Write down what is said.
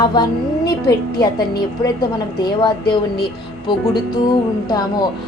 అవన్నీ పెట్టి అతన్ని ఎప్పుడైతే మనం దేవాదేవుణ్ణి పొగుడుతూ ఉంటామో,